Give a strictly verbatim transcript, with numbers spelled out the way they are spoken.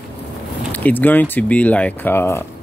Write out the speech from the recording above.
It's going to be like uh,